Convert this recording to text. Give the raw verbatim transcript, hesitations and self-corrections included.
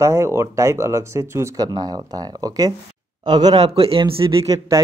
है और टाइप अलग से चूज करना होता है। ओके, अगर आपको M C B के टाइप।